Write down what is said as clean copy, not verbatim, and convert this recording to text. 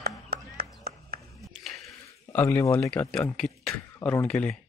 अगले बॉल लेके आते अंकित अरुण के लिए।